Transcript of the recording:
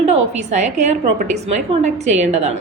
ഓഫീസായ care പ്രോപ്പർട്ടീസുമായി contact ചെയ്യേണ്ടതാണ്.